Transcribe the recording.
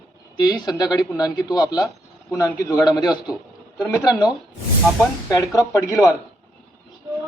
तेही संध्याकाळी पुन्हा आणखी तो आपला पुन्हा आणखी जुगाडामध्ये असतो. तर मित्रांनो, आपण पॅडक्रॉप पडगिलवार.